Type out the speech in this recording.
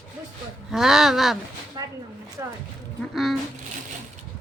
બુસ્કોટ. હા, વાહ. પાટણમાં શહર. હમ.